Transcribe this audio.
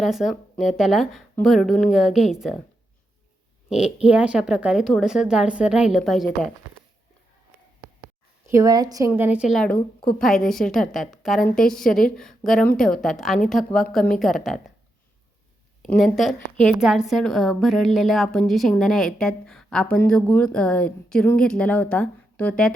असं त्याला भरडून घ्यायचं. हे अशा प्रकारे थोडंसं जाडसर राहिलं पाहिजे त्यात. हिवाळ्यात शेंगदाण्याचे लाडू खूप फायदेशीर ठरतात, कारण ते शरीर गरम ठेवतात आणि थकवा कमी करतात. नंतर हे जाडसर भरडलेलं आपण जे शेंगदाणे आहे त्यात आपण जो गूळ चिरून घेतलेला होता तो त्यात.